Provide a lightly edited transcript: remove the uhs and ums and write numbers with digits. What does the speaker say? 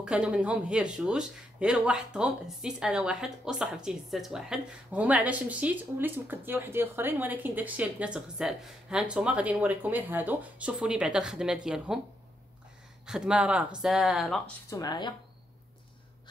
وكانوا منهم غير جوج، غير واحدهم هزيت أنا واحد وصاحبتي هزات واحد. هما علاش مشيت وليت مقديه وحدين اخرين، ولكن داكشي البنات غزال. ها نتوما غادي نوريكم غير هادو، شوفوا لي بعدا الخدمة ديالهم، خدمة راه غزاله، شفتوا معايا.